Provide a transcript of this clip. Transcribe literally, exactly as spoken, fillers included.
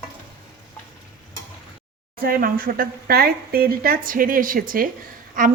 মাংসটা প্রায় তেলটা ছেড়ে এসেছে। আমি।